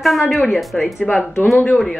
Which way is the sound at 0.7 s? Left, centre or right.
Centre.